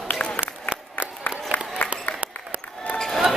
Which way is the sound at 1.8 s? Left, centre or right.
Left.